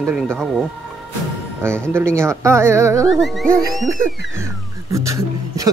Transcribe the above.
핸들링도 하고, 핸들링이 예. 이런.